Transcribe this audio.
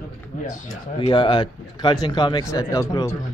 We are at Cards and Comics at Elk Grove.